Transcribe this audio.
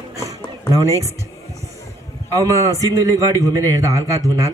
Now next. अब म सिन्धुली गढी घुमेर हेर्दा हल्का धुन।